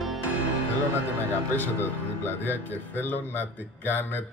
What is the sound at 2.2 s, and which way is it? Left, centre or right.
Speech, left.